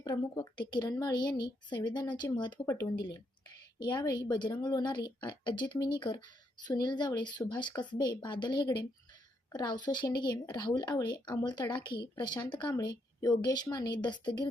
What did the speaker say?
प्रमुख वक्ते किरण माळी यांनी संविधानाचे महत्त्व पटवून दिले. यावेळी बजरंग लोणारी, अजित मिनीकर, सुनील जावळे, सुभाष कसबे, बादल हेगडे, रावसो शेंडगे, राहुल आवळे, अमोल तडाखे, प्रशांत कांबळे, योगेश माने, दस्तगीर.